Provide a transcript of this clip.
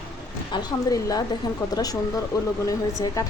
আলহামদুলিল্লাহ, দেখেন কতটা সুন্দর উলুগুনি হয়েছে।